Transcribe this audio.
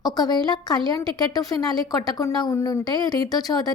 ఒకవేళ Kalyan ticket to finale కొట్టకుండా ఉండుంటే రీతు చౌదరి.